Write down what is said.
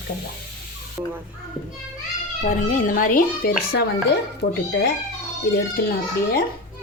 பாருங்கள், இந்த மாதிரி பெருசாக வந்து போட்டுட்டு இதை எடுத்துடலாம் அப்படியே.